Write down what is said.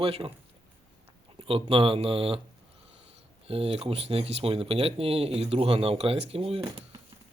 Бачу. Одна на якійсь мові непонятній, і друга на українській мові.